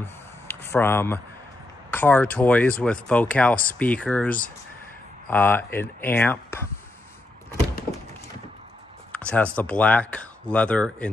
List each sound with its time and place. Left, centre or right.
0.0 s a sound: centre
1.9 s speech: centre
9.1 s speech: centre